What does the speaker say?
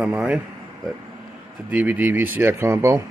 Mine, but it's a DVD VCR combo.